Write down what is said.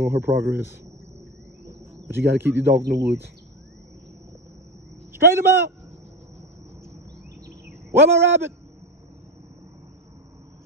On her progress. But you got to keep these dogs in the woods. Straighten them out. Where my rabbit?